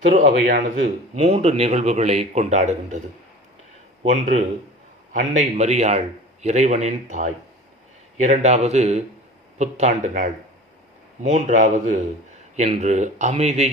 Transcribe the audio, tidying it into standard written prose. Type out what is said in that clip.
திரு அவையானது மூன்று நிகழ்வுகளை கொண்டாடுகின்றது. ஒன்று, அன்னை மரியாள் இறைவனின் தாய். இரண்டாவது, புத்தாண்டு நாள். மூன்றாவது, இன்று அமைதி.